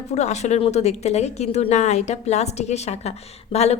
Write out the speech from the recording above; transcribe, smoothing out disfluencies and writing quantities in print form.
পুরো আসলের মতো দেখতে লাগে, কিন্তু না, এটা প্লাস্টিকের শাখা। ভালো।